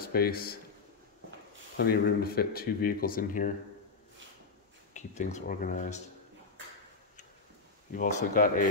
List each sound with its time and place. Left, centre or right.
0.0 s a man's voice: left
1.8 s speech: left
4.9 s speech: centre
7.9 s speech: left